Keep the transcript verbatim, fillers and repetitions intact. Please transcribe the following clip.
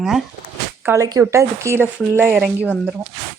கலக்கி விட்டால் இது கீழே ஃபுல்லாக இறங்கி வந்துடும்.